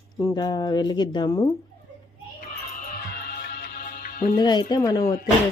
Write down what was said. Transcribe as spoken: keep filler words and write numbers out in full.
ఇంకా వెలిగిద్దాము. ముందుగా అయితే మనం ఒత్తులు.